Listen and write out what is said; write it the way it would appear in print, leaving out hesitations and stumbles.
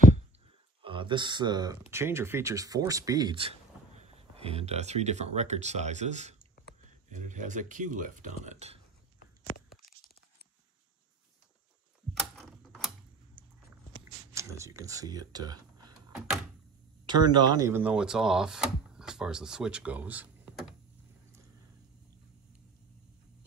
This changer features 4 speeds and 3 different record sizes, and it has a Q-lift on it. As you can see, it turned on even though it's off as far as the switch goes.